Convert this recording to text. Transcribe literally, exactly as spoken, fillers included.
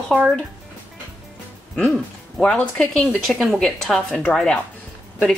Hard. Mm. While it's cooking, the chicken will get tough and dried out. But if